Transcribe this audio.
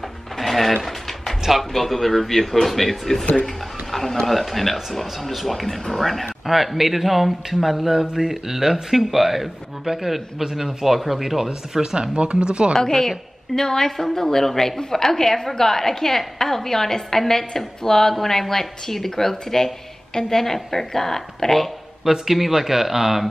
I had Taco Bell delivered via Postmates. It's like, I don't know how that planned out so well, so I'm just walking in right now. All right, made it home to my lovely, lovely wife. Rebecca wasn't in the vlog hardly at all. This is the first time. Welcome to the vlog, Okay, Rebecca. No, I filmed a little right before. Okay, I forgot. I can't, I'll be honest. I meant to vlog when I went to the Grove today, and then I forgot. But well, let's give me like a